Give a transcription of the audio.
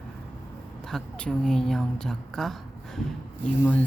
박종인영 작가, 이문.